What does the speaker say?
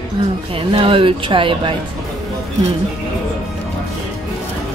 Okay, now I will try a bite.